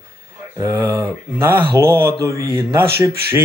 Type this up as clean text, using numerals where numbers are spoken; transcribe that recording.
На Глодові, на Шипшині.